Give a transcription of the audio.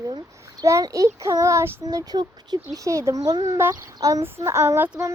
Ben ilk kanalı açtığımda çok küçük bir şeydim. Bunun da anısını anlatmam.